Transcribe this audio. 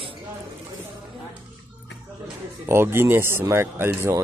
Pogines Mark Alzon.